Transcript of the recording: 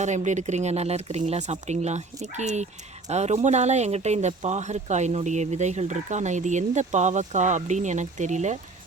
எப்படி இருக்கிறீங்க? நல்லா இருக்கிறீங்களா? சாப்பிட்டீங்களா? இன்றைக்கி ரொம்ப நாளாக என்கிட்ட இந்த பாகற்காயினுடைய விதைகள் இருக்குது. ஆனால் இது எந்த பாவக்காய் அப்படின்னு எனக்கு தெரியல.